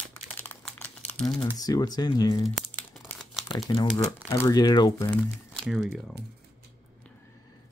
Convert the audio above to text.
All right, let's see what's in here. If I can ever get it open. Here we go.